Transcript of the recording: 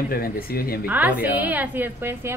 Siempre bendecidos y en victoria. Ah, sí, así es, pues siempre.